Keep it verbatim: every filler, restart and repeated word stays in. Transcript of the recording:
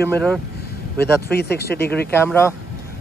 Mirror with a three sixty degree camera.